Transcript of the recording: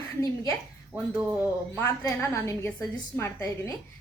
ನಿಮಗೆ ಒಂದು ಮಾತ್ರೆನ ನಾನು ನಿಮಗೆ ಸಜೆಸ್ಟ್ ಮಾಡ್ತಾ ಇದ್ದೀನಿ.